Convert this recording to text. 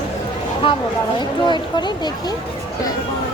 খাবো, দাঁড়াও একটু ওয়েট করে দেখি।